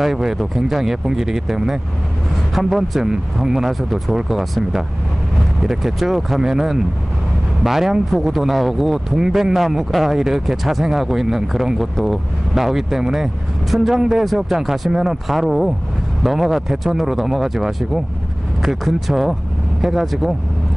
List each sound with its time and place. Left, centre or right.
0.0 s speech: centre